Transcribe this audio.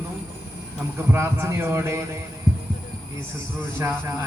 നമുക്ക് പ്രാർത്ഥനയോടെ ഈ ശുശ്രൂഷ.